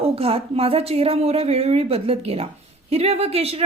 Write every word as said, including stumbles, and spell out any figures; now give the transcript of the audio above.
ओघात माझा चेहरा मोहरा वेळोवेळी बदलत गेला. हिरव्या व केशरी.